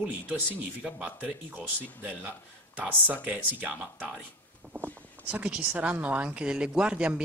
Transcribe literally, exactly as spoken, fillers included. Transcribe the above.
Pulito e significa abbattere i costi della tassa che si chiama Tari. So che ci saranno anche delle guardie ambientali.